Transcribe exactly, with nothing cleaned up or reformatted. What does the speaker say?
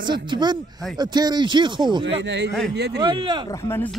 التبن تيري يجي خوه. الرحمن.